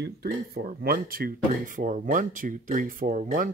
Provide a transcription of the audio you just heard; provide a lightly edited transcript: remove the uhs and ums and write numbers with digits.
2, 3, 4, 1, 2, 3, 4, 1, 2, 3, 4, 1,